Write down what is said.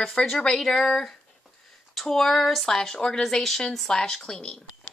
Refrigerator tour slash organization slash cleaning.